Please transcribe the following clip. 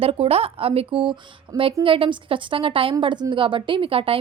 కూడా మీకు మేకింగ్ ఐటమ్స్కి ఖచ్చితంగా టైం పడుతుంది కాబట్టి మీకు ఆ టైం.